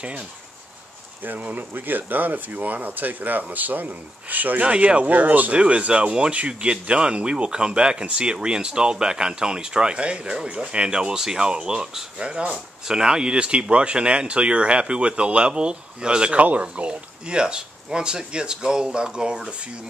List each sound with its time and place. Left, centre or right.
1.2 s speech: right
4.6 s speech: right